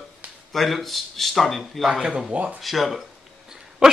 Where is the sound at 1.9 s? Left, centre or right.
Centre.